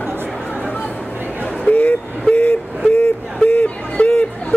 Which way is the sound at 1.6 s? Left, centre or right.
Left.